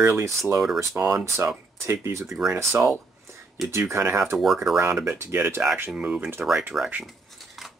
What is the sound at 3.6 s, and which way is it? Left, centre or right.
Speech, centre.